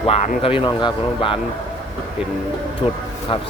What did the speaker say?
หวานครับพี่น้องครับขนมหวาน เป็นชุดครับ